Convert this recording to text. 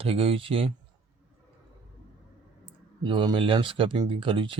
થઈ ગયું છે. જો, અમે લેન્ડસ્કેપિંગ બી કર્યું છે.